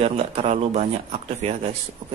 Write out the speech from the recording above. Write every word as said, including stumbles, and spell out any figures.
Biar nggak terlalu banyak aktif ya guys. Oke.